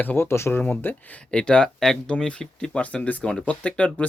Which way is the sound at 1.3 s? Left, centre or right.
Left.